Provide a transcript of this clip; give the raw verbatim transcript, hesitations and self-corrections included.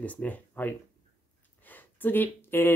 ですね。はい。次、えー。